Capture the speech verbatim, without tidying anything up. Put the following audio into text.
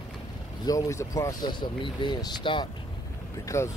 There's always the process of me being stopped because